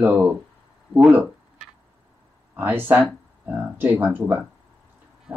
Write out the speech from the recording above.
Ulo i3 这一款主板。